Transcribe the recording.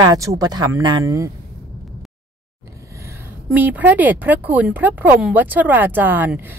ราชูปถัมภ์นั้น มีพระเดชพระคุณพระพรหมวชิราจารย์